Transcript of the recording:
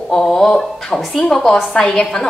我頭先嗰個細嘅粉紅。